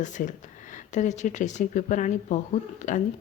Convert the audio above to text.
असेल तर याची ट्रेसिंग पेपर आणि बहुत आणि.